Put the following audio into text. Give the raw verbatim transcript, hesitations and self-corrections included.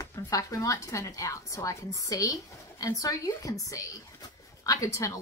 In fact, we might turn it out so I can see and so you can see. I could turn a